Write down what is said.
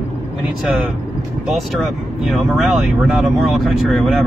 We need to bolster up, you know, morality. We're not a moral country or whatever.